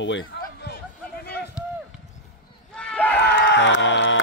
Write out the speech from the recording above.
Away.